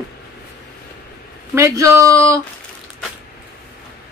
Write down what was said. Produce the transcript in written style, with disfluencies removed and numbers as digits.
Medyo